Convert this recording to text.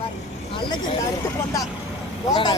அழகு லட்டு பொந்தா. போண்டா.